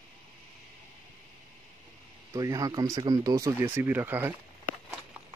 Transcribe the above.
तो यहाँ कम से कम 200 JCB रखा है।